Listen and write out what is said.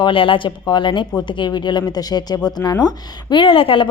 ఎలా చెప్పుకోవాలని పూర్తిగా ఈ వీడియోలో మీతో షేర్ చేయబోతున్నాను. వీడియోలోకి.